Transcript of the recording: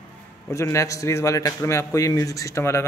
और जो next series वाले ट्रैक्टर में आपको ये म्यूजिक सिस्टम वाला।